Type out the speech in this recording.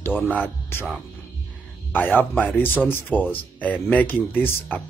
Donald Trump. I have my reasons for making this.